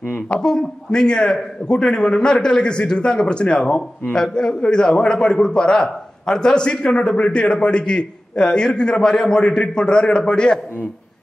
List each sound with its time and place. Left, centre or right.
0.1 s a man's voice: centre